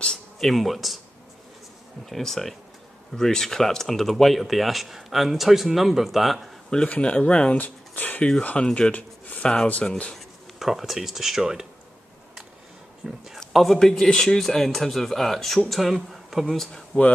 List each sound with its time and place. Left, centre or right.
0.4 s speech: centre
2.0 s speech: centre
6.9 s speech: left
8.2 s speech: left
10.1 s speech: centre
13.0 s a man's voice: centre
13.5 s a sound: centre
13.7 s speech: centre